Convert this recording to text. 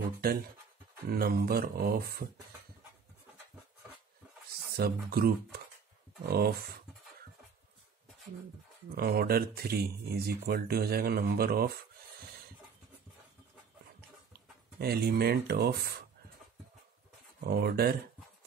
Total number of subgroup of order 3 is equal to हो जाएगा number of element of order।